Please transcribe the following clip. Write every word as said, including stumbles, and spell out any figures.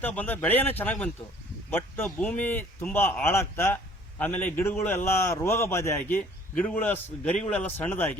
ಬಂದ ಬೆಳೆಯನ್ನ ಚೆನ್ನಾಗಿ ಬಂತು. ಬಟ್ ಭೂಮಿ ತುಂಬಾ ಹಾಳಾಗ್ತಾ, ಆಮೇಲೆ ಗಿಡಗಳು ಎಲ್ಲ ರೋಗ ಬಾಧೆ ಆಗಿ, ಗಿಡಗಳ ಸ್- ಗರಿಗಳೆಲ್ಲ ಸಣ್ಣದಾಗಿ.